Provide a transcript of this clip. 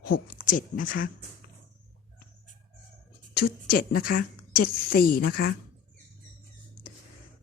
67 นะคะ ชุด 7 นะคะ 74 นะคะ